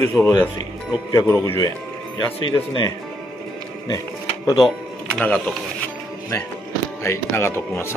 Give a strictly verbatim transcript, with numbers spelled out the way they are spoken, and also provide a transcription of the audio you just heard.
そろ安い。ろっぴゃくろくじゅうえん。安いですね。ね。これと、長門くん。ね。はい。長門くんは。